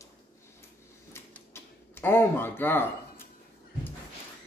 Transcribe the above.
Oh my God.